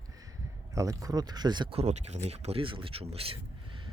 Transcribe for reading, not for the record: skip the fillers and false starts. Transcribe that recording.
Але щось за короткі вони їх порізали чомусь.